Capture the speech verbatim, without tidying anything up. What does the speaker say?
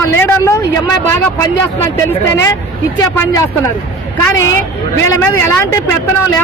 లీడర్లు ఈ అమ్మాయి బాగా పనిచేస్తుందని తెలిస్తేనే ఇచ్చే పని చేస్తున్నారు. కానీ వీళ్ళ మీద ఎలాంటి పెత్తనం.